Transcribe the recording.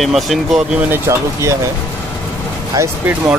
Machine को अभी मैंने चालू किया है, high speed.